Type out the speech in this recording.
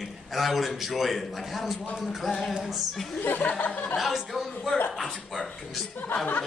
And I would enjoy it. Like, Adam's walking to class. Yeah, now he's going to work. Watch it work. And just, I would.